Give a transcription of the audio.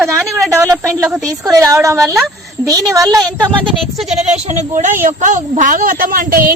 దాన్ని కూడా డెవలప్మెంట్ లోకి తీసుకుని రావడం వల్ల దీని వల్ల ఎంతో మంది నెక్స్ట్ జనరేషన్ కూడా ఈ యొక్క భాగవతం అంటే.